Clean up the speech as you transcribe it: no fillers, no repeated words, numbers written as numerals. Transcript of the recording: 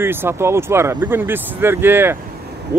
Үй сатып алуучулар, бүгүн биз сиздерге.